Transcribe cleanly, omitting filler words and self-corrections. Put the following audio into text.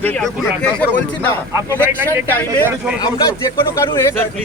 দেখে এসে বলছি না, ইলেকশন টাইমে আমরা যে কোনো কারোর।